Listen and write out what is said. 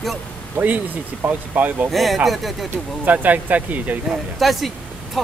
对。无伊是一包一包的无无对对对对，无。再去就去崁。再去。透。